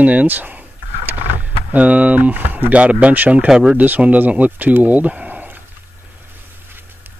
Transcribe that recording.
And ends. Got a bunch uncovered. This one doesn't look too old.